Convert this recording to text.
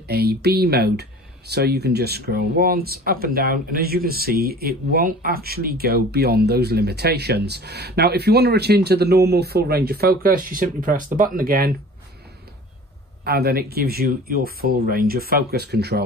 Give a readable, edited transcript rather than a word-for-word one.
AB mode. So you can just scroll once, up and down, and as you can see, it won't actually go beyond those limitations. Now, if you want to return to the normal full range of focus, you simply press the button again, and then it gives you your full range of focus control.